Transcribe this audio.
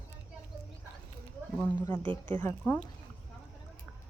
বন্ধুরা দেখতে থাকো।